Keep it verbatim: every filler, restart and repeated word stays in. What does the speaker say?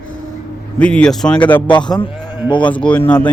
Videoya sona qədər baxın. Boğaz qoyunlardan.